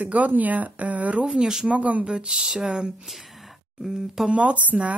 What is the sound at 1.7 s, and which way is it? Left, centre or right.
Speech, right.